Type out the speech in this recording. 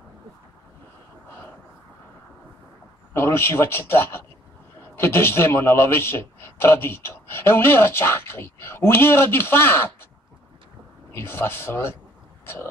Non riusciva a accettare che Desdemona l'avesse tradito. E non era Ciacri, era di fatto il fazzoletto.